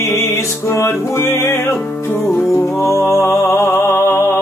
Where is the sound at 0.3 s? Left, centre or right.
Left.